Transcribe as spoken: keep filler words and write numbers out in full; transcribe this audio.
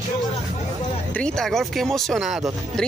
trinta, agora eu fiquei emocionado, ó.